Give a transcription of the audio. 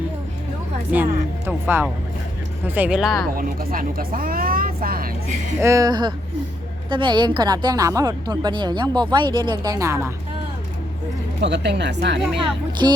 แม่นต้องเฝ้าต้องใช้เวลา บอกว่าหนูกระซ่าหนูกระซ่าซ่าจังซี่ เออ แต่แม่เองขนาดแต่งหน้ามาทนปานนี้ยังบ่ไหวเด้เรื่องแต่งหน้าน่ะ พ่อก็แต่งหน้าซ่าได้แม่ ขี้